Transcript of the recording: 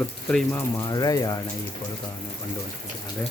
കൃത്രിമ മഴയാണ് ഇപ്പോൾ കണ്ടുകൊണ്ടിരിക്കുന്നത്.